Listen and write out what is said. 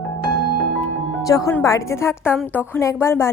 যখন বাড়িতে থাকতাম তখন একবার।